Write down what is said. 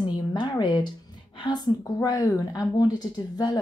New married, hasn't grown and wanted to develop.